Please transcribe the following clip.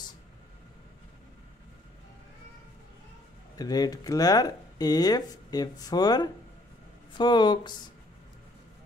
Red color, F, F for fox.